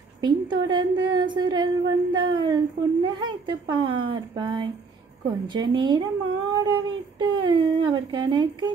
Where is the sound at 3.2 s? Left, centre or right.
Right.